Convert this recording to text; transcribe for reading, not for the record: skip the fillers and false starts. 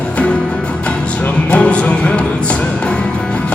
Замурзане лице.